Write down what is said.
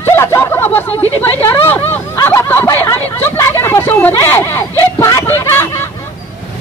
चुला चौकामा बस्ने दिदीबहिनीहरू, अब तपाईँ हामी चुप लागेर बस्यौँ भने यी पार्टीका।